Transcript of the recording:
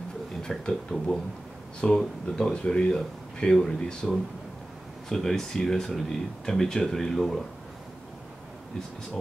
Infected the worm. So the dog is very pale already, so it's very serious already. Temperature is very low lah. It's